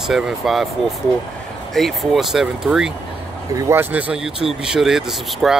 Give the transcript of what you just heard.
544-8473. If you're watching this on YouTube, be sure to hit the subscribe.